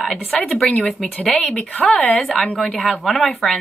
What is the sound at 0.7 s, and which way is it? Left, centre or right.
A woman's voice, centre.